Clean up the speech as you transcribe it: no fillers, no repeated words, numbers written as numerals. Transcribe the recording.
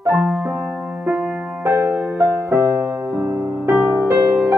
(no speech)